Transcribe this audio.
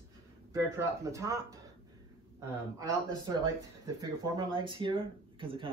Bear trap from the top. I don't necessarily like the figure four of my legs here because it kind